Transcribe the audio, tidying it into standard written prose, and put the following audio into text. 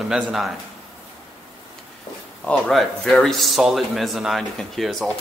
The mezzanine. All right, very solid mezzanine. You can hear it's all